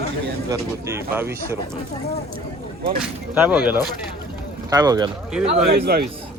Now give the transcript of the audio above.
घरगुती 2200 रुपये. काय भाव गेला हो? काय भाव गेला? 23, 22.